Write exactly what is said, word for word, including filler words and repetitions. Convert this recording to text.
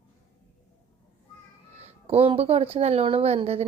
കൂമ്പ് കുറച്ച് നല്ലോണം വെന്തതിന്.